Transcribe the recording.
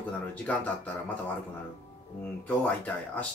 くなる。時間経ったらまた悪くなる。うん、今日は痛い。明日。